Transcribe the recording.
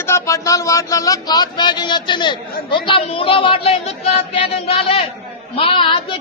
14 వార్డులలో cloth packing వచ్చింది. ఒక మూడో వార్డులో ఎందుకు క్లాత్ ప్యాకింగ్ రాలే? మా ఆర్థిక.